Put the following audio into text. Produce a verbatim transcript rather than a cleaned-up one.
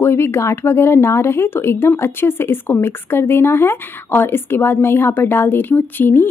कोई भी गांठ वगैरह ना रहे, तो एकदम अच्छे से इसको मिक्स कर देना है। और इसके बाद मैं यहाँ पर डाल दे रही हूँ चीनी।